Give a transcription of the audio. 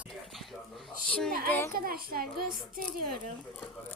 Şimdi arkadaşlar gösteriyorum.